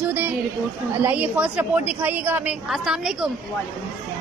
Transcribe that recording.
हैं। लाइए, first report दिखाइएगा हमें। अस्सलाम वालेकुम।